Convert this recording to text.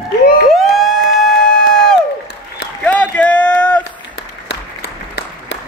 Go girls!